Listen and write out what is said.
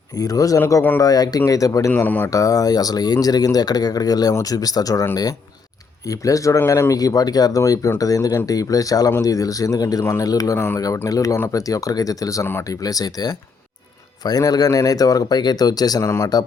ఈ రోజు అనుకోకుండా యాక్టింగ్ అయితే పడిందనమాట. అసలు ఏం జరిగిందో, ఎక్కడికెక్కడికి వెళ్ళామో చూపిస్తా చూడండి. ఈ ప్లేస్ చూడంగానే మీకు ఈ పాటికి అర్థమైపోయి ఉంటుంది. ఎందుకంటే ఈ ప్లేస్ చాలా మందికి తెలుసు. ఎందుకంటే ఇది మన నెల్లూరులోనే ఉంది కాబట్టి నెల్లూరులో ఉన్న ప్రతి ఒక్కరికైతే తెలుసు అనమాట ఈ ప్లేస్ అయితే. ఫైనల్గా నేనైతే వరకు పైకి అయితే వచ్చేసాను అనమాట.